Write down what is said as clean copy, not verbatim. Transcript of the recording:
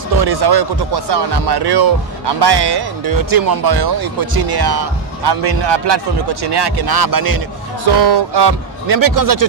Stori za wewe kutokuwa sawa na Marioo ambaye ndio timu ambayo iko chini ya, I mean, platform iko chini yake na Aba nini. So niambie kwanza.